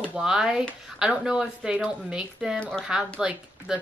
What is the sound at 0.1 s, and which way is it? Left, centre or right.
Speech, centre.